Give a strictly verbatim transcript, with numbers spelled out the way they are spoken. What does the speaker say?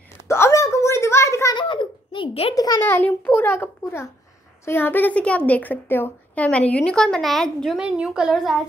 तो अब मैं आपको पूरी दीवार दिखाने वाली हूँ, नहीं गेट दिखाने वाली हूँ पूरा का पूरा। तो यहाँ पे जैसे कि आप देख सकते हो, यहाँ मैंने यूनिकॉर्न बनाया है जो मेरे न्यू कलर्स आए।